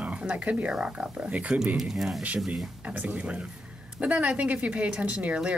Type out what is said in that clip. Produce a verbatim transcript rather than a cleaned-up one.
And that could be a rock opera. It could be, yeah, it should be. I think we might have. But then I think if you pay attention to your lyrics,